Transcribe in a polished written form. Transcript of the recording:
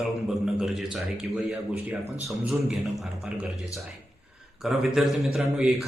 बघणं गरजेचं आहे किंवा या गोष्टी आपण समजून घेणं फार फार गरजेचं आहे. कारण विद्यार्थी मित्रांनो, एखाद्या